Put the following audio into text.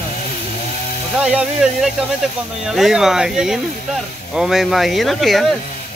O sea, ya vive directamente con doña Lalia. Imagino. O me imagino que ya.